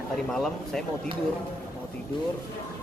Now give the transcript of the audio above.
Tadi malam saya mau tidur.